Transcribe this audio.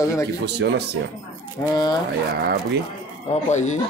Que funciona assim, ó. Ah. Aí abre. Opa aí.